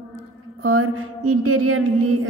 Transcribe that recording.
और इंटीरियर।